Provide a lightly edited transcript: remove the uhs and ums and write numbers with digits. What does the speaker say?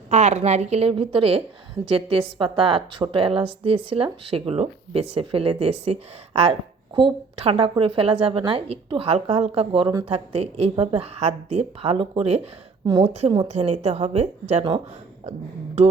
আর নারিকেলের ভিতরে যে তেজপাতা আর ছোটো এলাচ দিয়েছিলাম সেগুলো বেছে ফেলে দিয়েছি। আর খুব ঠান্ডা করে ফেলা যাবে না, একটু হালকা হালকা গরম থাকতে এইভাবে হাত দিয়ে ভালো করে মথে মথে নিতে হবে যেন ডো.